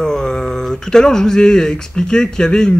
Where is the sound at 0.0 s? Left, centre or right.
Centre.